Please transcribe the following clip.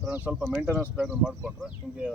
ಸ್ವಲ್ಪ ಮೇಂಟೆನೆನ್ಸ್ ಸ್ಪ್ರೇಗಳು ಮಾಡಿಕೊಂಡ್ರೆ ನಿಮಗೆ.